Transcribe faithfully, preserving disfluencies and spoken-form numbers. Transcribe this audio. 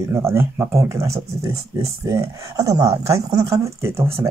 のがね、まあ、根拠の一つですでして、あとまあ、外国の株ってどうしても。